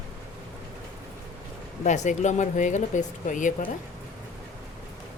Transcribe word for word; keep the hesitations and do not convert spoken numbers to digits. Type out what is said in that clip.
ব্যাস, এগুলো আমার হয়ে গেল পেস্ট ইয়ে করা।